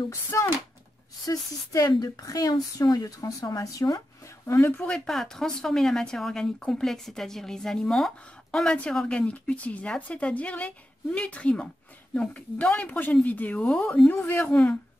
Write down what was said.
Donc sans ce système de préhension et de transformation, on ne pourrait pas transformer la matière organique complexe, c'est-à-dire les aliments, en matière organique utilisable, c'est-à-dire les nutriments. Donc dans les prochaines vidéos, nous verrons